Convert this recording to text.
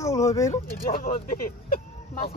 হ'ল হয় বে এইটো?